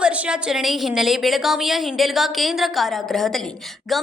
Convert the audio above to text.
ವರ್ಷಾಚರಣೆ ಹಿನ್ನೆಲೆ ಬೆಳಗಾವಿಯ ಹಿಂಡಲಗಾ ಕೇಂದ್ರ ಕಾರಾಗೃಹದಲ್ಲಿ.